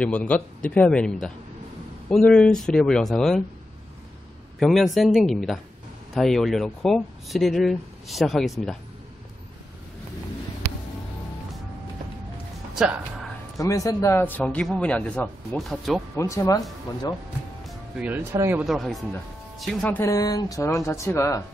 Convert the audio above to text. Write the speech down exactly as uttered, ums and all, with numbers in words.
모든 것 리페어맨입니다. 오늘 수리해볼 영상은 벽면 샌딩기입니다. 다이에 올려놓고 수리를 시작하겠습니다. 자, 벽면 샌다 전기 부분이 안돼서 모타 쪽 본체만 먼저 여기를 촬영해 보도록 하겠습니다. 지금 상태는 전원 자체가